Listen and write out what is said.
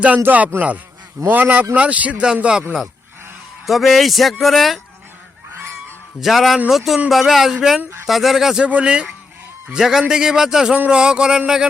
সিদ্ধান্ত আপনার, মন আপনার, সিদ্ধান্ত আপনার। তবে এই সেক্টরে যারা নতুনভাবে আসবেন তাদের কাছে বলি, যেখান থেকেই বাচ্চা সংগ্রহ করেন না কেন।